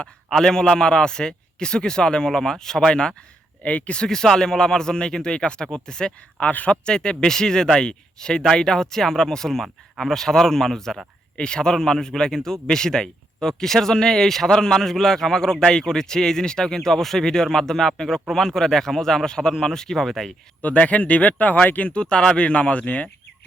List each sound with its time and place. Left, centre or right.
0.3 s a man's voice: centre
3.6 s speech: left
3.9 s a man's voice: centre
6.4 s speech: left
6.7 s speech: left; by 20.3 s centre
20.6 s speech: left
21.8 s a man's voice: left